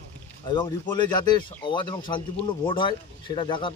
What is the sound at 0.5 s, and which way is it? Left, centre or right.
Speech, centre.